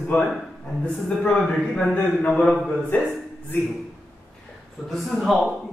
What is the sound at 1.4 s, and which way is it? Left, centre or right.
A man's voice, centre.